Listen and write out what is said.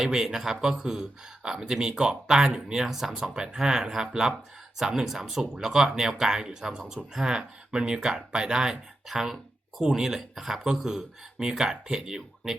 Sideway นะครับก็คือมันจะมีกรอบต้านอยู่เนี่ย3285 นะครับรับ 3130 แล้วก็แนวกลางอยู่ 3205 มันมีโอกาสไปได้ทั้งคู่นี้เลยนะครับ ก็คือมีโอกาสเทรดอยู่ใน